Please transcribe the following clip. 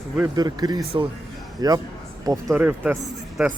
Вибір крісел. Я повторив те.